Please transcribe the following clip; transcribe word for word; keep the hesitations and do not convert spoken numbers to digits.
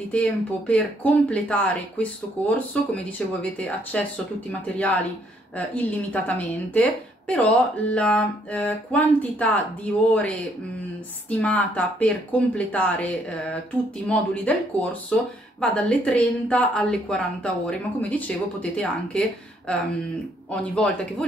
Di tempo per completare questo corso. Come dicevo, avete accesso a tutti i materiali eh, illimitatamente, però la eh, quantità di ore mh, stimata per completare eh, tutti i moduli del corso va dalle trenta alle quaranta ore, ma come dicevo potete anche ehm, ogni volta che volete.